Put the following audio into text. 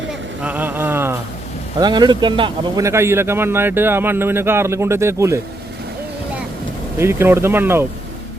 ആ ആ ആ അതങ്ങനെ എടുക്കണ്ട. അപ്പൊ പിന്നെ കയ്യിലൊക്കെ മണ്ണായിട്ട് ആ മണ്ണ് പിന്നെ കാറിൽ കൊണ്ട് തേക്കൂലേ? ഇരിക്കണോടത്ത് മണ്ണാവും.